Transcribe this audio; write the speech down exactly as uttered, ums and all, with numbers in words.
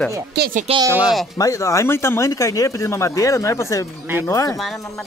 Que você quer? Mas, ai, mãe, tamanho de carneiro pedindo mamadeira, não é pra ser menor?